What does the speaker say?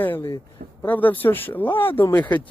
Правда, все ж ладу мы хотим.